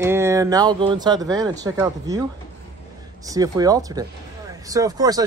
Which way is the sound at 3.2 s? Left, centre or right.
Centre.